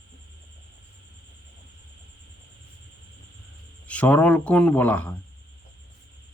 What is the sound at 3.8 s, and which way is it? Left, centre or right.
Speech, centre.